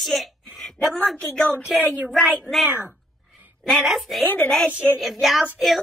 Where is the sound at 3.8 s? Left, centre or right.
Centre.